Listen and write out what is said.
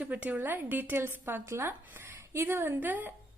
பற்றி உள்ள டீட்டெயில்ஸ் பார்க்கலாம். இது வந்து